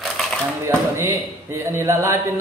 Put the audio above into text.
ยังเหลือตัวนี้ อันนี้ละลายเป็น